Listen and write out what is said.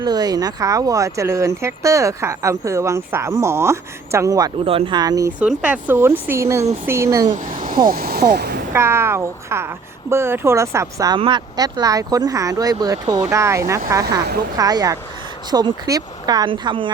เลยนะคะวอเจริญแทรกเตอร์ค่ะอำเภอวังสามหมอ จังหวัดอุดรธานี 0804141669 ค่ะ เบอร์โทรศัพท์สามารถ add ไลน์ค้นหาด้วยเบอร์โทรได้นะคะ หากลูกค้าอยากชมคลิปการทำงาน